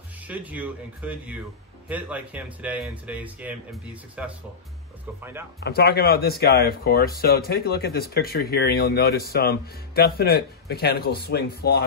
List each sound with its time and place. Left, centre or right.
0.3 s speech: centre
5.6 s speech: left